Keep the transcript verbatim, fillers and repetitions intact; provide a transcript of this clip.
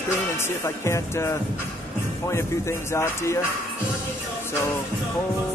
Screen and see if I can't uh, point a few things out to you. So hold.